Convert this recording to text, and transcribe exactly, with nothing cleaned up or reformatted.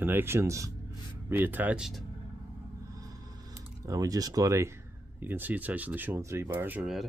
Connections reattached, and we just got a, you can see it's actually showing three bars already.